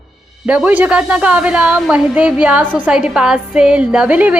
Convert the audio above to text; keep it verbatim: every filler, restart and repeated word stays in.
ડભોઈ જકાતનાકા આવેલા મહેદેવિયા સોસાયટી પાસે લવેલી.